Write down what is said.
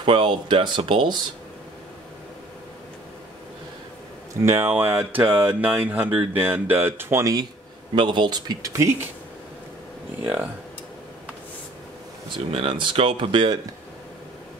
12 decibels. Now at 920 millivolts peak to peak. Let me zoom in on the scope a bit.